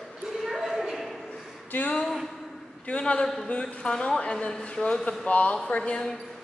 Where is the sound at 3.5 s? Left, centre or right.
Left.